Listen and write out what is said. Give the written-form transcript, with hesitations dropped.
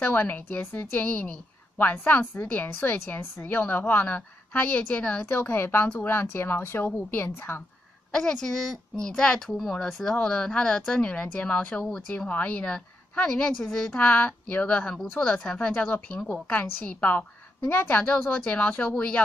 身为美睫师，建议你晚上10点睡前使用的话呢，它夜间呢就可以帮助让睫毛修护变长。而且其实你在涂抹的时候呢，它的真女人睫毛修护精华液呢，它里面其实它有一个很不错的成分叫做苹果干细胞。人家讲就是说睫毛修护液要。